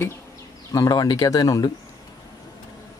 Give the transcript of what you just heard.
നമ്മുടെ വണ്ടിക്കകത്ത് തന്നെ ഉണ്ട്.